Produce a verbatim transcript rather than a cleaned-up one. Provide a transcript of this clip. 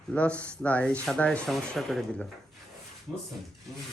Loss না, এই সাদায় সমস্যা করে দিল। বুঝছেন?